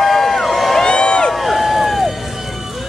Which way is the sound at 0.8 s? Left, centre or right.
Left.